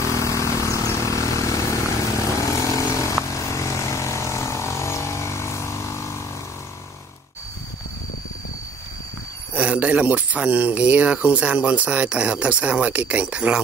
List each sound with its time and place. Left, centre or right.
0.0 s vehicle: left
9.5 s speech: centre